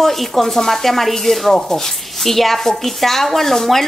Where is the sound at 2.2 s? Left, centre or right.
Centre.